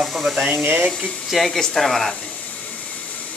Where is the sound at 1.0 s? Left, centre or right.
Centre.